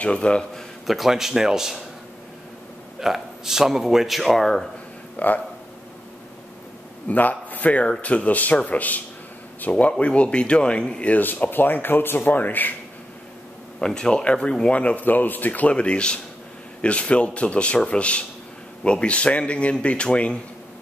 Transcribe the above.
Of the clench nails, some of which are not fair to the surface. So what we will be doing is applying coats of varnish until every one of those declivities is filled to the surface. We'll be sanding in between.